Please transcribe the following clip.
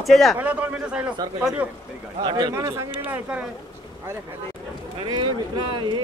पीछे जा. पहिला 2 मिनिटं साईडला. मला सांगितलेलं ऐका रे. अरे मित्रा, हे.